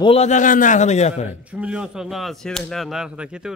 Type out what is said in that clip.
Bo'ladigan narxini gapiring. 3 million so'mdan hozir sheriklar narxida ketaveradi.